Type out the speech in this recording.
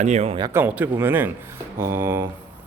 아니에요. 약간 어떻게 보면은.